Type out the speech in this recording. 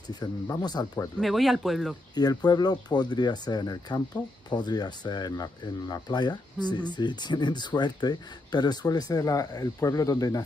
Dicen: "Vamos al pueblo". Me voy al pueblo. Y el pueblo podría ser en el campo, podría ser en la playa, si tienen suerte, pero suele ser el pueblo donde.